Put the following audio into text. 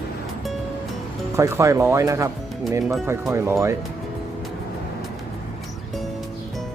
ค่อยๆร้อยนะครับ เน้นว่าค่อยๆร้อย